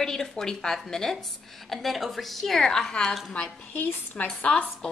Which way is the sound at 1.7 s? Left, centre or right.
Centre.